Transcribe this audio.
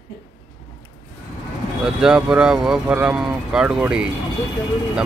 Rajapura Ofaram Kadugodi.